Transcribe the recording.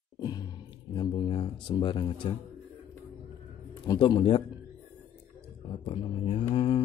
Nyambungnya sembarang aja untuk melihat apa namanya.